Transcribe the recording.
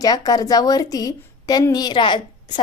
कर्जावरती त्यांनी.